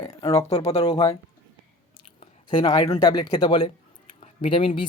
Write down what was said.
রক্তাল্পতা রোগ হয়, সেই জন্য আয়রন ট্যাবলেট খেতে বলে। Vitamin B.